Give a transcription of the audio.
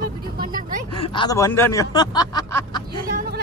आज भनिरहने हो।